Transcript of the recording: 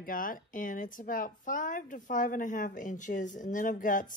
And it's about 5 to 5.5 inches, and then I've got